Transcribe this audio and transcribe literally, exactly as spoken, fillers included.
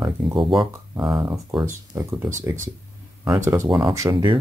I can go back, and of course I could just exit. All right, so that's one option there.